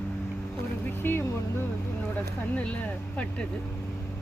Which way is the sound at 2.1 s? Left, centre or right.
Centre.